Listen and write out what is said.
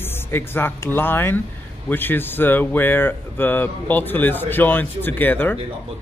Exact line, which is where the bottle is joined together.